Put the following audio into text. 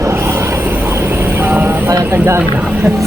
Palatandaan.